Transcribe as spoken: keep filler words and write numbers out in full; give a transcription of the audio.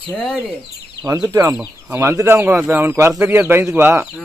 சரி. வந்துட்டான் அவன் வந்துட்டான். அவங்க அவனுக்கு வர தெரியாது, பயந்துக்கு வா.